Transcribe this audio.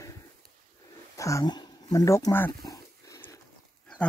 ถางมันรกมาก